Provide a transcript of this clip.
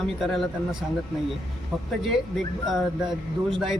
आम्ही करायला त्यांना सांगत नाही आहे. फक्त जे दोषदायी.